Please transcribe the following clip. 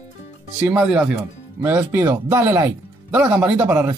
Sin más dilación, me despido, dale like, dale a la campanita para recibir.